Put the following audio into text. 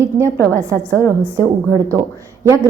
प्रवासाचं रहस्य उघडतो. या.